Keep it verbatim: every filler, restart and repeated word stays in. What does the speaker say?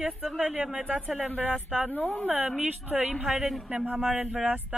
Ես ծնվել եւ մեծացել եմ Վրաստանում, միշտ իմ հայրենիքն եմ համարել Վրաստանը։